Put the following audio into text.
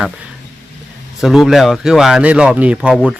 สรุปแล้วก็คือว่าในรอบนี้พ่อวุฒิ